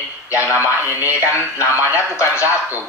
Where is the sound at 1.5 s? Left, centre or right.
Left.